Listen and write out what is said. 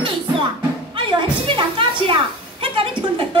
面线。哎哟，彼啥物人敢食？彼共你吞落。